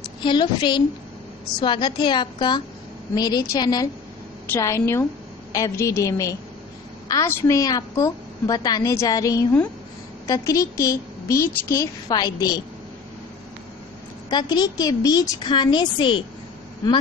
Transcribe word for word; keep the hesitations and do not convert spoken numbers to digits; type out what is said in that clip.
Hello friend, स्वागत है आपका मेरे channel try new everyday में। आज मैं आपको बताने जा रही हूँ ककड़ी के बीज के फायदे। ककड़ी के बीज खाने से।